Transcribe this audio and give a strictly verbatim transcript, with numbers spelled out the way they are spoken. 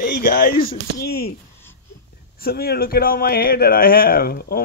Hey guys, it's me, Samir. Look at all my hair that I have. Oh.